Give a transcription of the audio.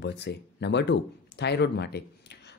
વધશે. Number 2, thyroid માટે.